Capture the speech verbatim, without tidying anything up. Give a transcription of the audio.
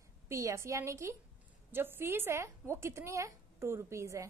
P F, यानी कि जो फीस है वो कितनी है, टू रुपीज है।